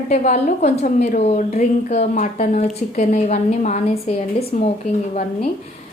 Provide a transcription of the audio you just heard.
అంటే వాళ్ళు కొంచెం మీరు drink, mutton, chicken ఇవన్నీ మానేసేయండి, స్మోకింగ్ ఇవన్నీ.